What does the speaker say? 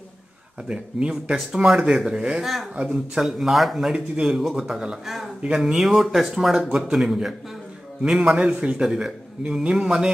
ಅದೇ ನೀವು ಟೆಸ್ಟ್ ಮಾಡದೇ ಇದ್ರೆ ಅದನ್ನ ನಡೀತಿದೆಯೋ ಇಲ್ವೋ ಗೊತ್ತಾಗಲ್ಲ. ಈಗ ನೀವು ಟೆಸ್ಟ್ ಮಾಡಕ್ ಗೊತ್ತು ನಿಮಗೆ, ನಿಮ್ಮ ಮನೇಲಿ ಫಿಲ್ಟರ್ ಇದೆ, ನೀವು ನಿಮ್ಮ ಮನೆ.